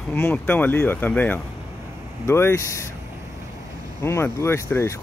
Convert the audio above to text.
Um montão ali, ó, também, ó. Dois, uma, duas, três,